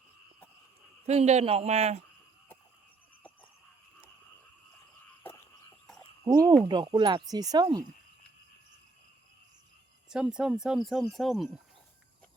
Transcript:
เพิ่งเดินออกมา อู้ดอกกุหลาบสีส้ม ส้มส้มส้มส้มส้ม